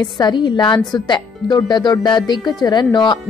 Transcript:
ಸರಿಯಿಲ್ಲ ಅನ್ಸುತ್ತೆ. ದೊಡ್ಡ ದೊಡ್ಡ ದಿಗ್ಗಜರನ್ನು.